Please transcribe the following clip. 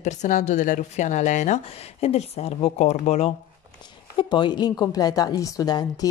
Personaggio della ruffiana Lena e del servo Corbolo. E poi l'incompleta Gli studenti.